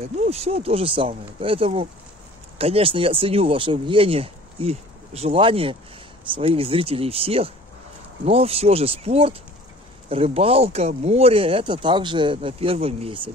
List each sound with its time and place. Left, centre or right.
0.2 s speech: right